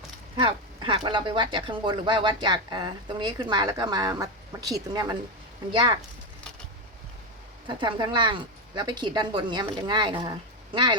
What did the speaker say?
หากว่าเราไปวัดจากข้างบนหรือว่าวัดจากตรงนี้ขึ้นมาแล้วก็มาขีดตรงเนี้ยมันยาก ถ้าทำข้างล่างแล้วไปขีดด้านบนเงี้ยมันจะง่ายนะคะ ง่าย.